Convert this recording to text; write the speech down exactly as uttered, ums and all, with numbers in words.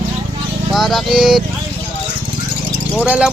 Parakit. Mura lang.